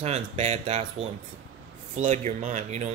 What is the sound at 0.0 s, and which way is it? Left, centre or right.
Speech, right.